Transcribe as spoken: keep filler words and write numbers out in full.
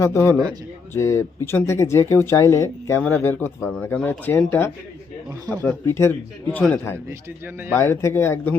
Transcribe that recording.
হলো যে পিছন থেকে যে কেউ চাইলে ক্যামেরা বের করতে পারবে না, কেননা চেনটা আপনার পিঠের পিছনে থাকবে, বাইরে থেকে একদম।